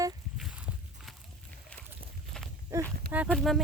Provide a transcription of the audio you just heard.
พาเพิ่นมาแม่